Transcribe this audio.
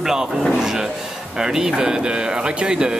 Blanc Rouge, un livre, un recueil de